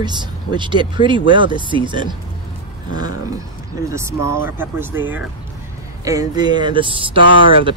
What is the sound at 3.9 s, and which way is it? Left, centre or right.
Speech, centre.